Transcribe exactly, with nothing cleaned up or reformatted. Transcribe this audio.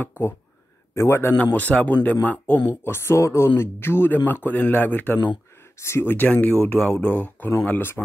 Makko ɓe waɗanamo sabunde ma omo o sooɗo no juuɗe makko ɗen laaɓirta noon si o jangi o duwaw ɗo ko noon Allah subahana.